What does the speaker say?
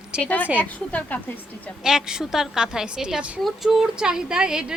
ঠিক আছে? এক সুতার কাঁথা স্টিচ। এক সুতার কাঁথা স্টিচ। এটা প্রচুর চাহিদা। এই।